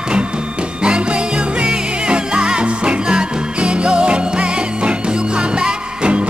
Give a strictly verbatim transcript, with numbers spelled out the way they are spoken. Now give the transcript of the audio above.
And when you realize she's not in your class, you come back.